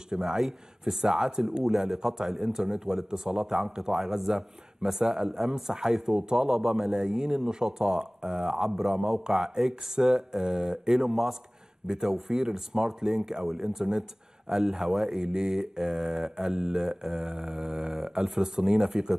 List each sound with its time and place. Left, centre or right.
0.1 s speech: centre